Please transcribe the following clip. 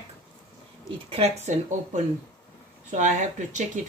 It cracks and open. So I have to check it.